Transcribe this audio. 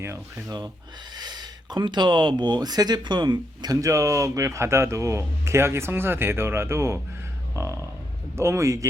그래서 컴퓨터 뭐 새 제품 견적을 받아도 계약이 성사되더라도 너무 이게.